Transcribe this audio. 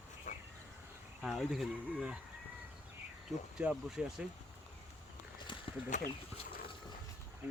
হ্যাঁ, ওই দেখেন চুপচাপ বসে আছে। তো দেখেন।